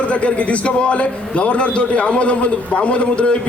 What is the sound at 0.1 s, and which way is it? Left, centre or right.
A man's voice, left.